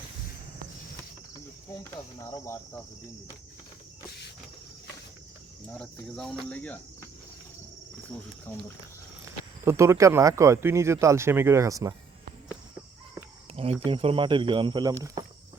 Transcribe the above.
কিন্তু কমতে আছে না, আরো বাড়তে আছে দিন দিন। নারাত থেকে যাওয়ানোর লেগিয়া কিছু ওষুধ খাওয়ান দরকার। তো তোর কে না কয়, তুই নিজে তো আলসেমি করে খাস না। অনেকদিন পর মাটির গ্রান পেলাম রে।